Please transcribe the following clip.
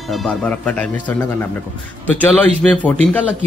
बार बार आपका time waste ना करना अपने को। तो चलो इसमें 14 का लकी।